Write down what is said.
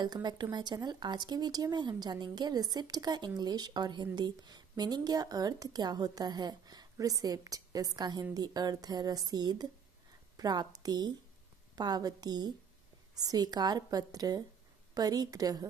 Welcome back to my channel. आज के video में हम जानेंगे रिसिप्ट का इंग्लिश और हिंदी मीनिंग या अर्थ क्या होता है। रिसिप्ट, इसका हिंदी अर्थ है रसीद, प्राप्ति, पावती, स्वीकार पत्र, परिग्रह।